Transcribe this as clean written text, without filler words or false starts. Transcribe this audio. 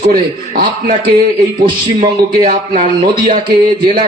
করে আপনাকে এই পশ্চিমবঙ্গকে, আপনার নদিয়াকে, জেলা।